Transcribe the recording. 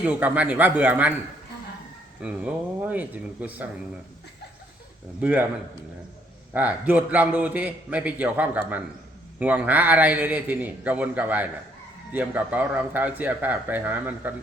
อยู่กับมันนี่ว่าเบื่อมัน โอ้ยจะมันกูสั่งมึงนะ เบื่อมันนะหยุดลองดูที่ไม่ไปเกี่ยวข้องกับมัน ห่วงหาอะไรเลยทีนี้กระวนกระวายล่ะเตรียมกระเป๋ารองเท้าเสื้อผ้าไปหามันก็